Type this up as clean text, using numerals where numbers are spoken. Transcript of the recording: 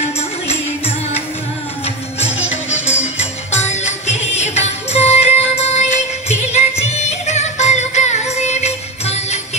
పలుకే బంగారమాయే పిలచిన పలుకవేమి పలుకే.